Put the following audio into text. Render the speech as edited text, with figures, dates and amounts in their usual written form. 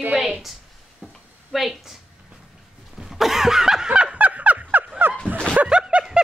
Wait. Wait.